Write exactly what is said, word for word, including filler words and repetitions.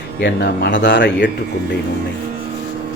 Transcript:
என்ன மனதார ஏற்றுக்கொண்டேன் உன்னை.